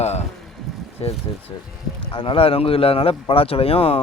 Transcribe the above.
சரி சரி சரி. அதனால் நொங்கு இல்லாதனால பலாச்சொலையும்.